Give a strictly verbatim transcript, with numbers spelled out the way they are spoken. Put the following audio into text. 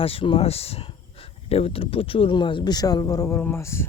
মাছ, এটার ভিতরে প্রচুর মাছ, বিশাল বড় বড় মাছ।